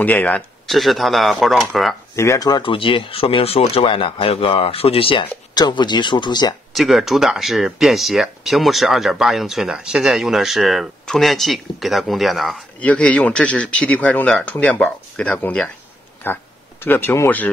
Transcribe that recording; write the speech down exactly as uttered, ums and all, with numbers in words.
电源。这是它的包装盒，里边除了主机说明书之外呢，还有个数据线、正负极输出线。这个主打是便携，屏幕是二点八英寸的，现在用的是充电器给它供电的啊，也可以用支持 P D 快充的充电宝给它供电。看这个屏幕是。